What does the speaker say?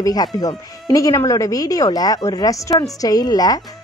Happy home. இன்றைக்கி நம்மளோட வீடியோவில் ஒரு ரெஸ்டாரண்ட் ஸ்டைலில்